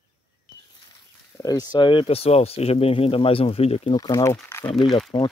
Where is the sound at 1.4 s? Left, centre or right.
Left.